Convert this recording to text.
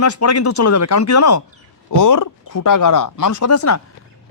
মাস পরে কিন্তু চলে যাবে। কারণ কি জানো, ওর খুঁটা গাড়া মানুষ কথা আছে না।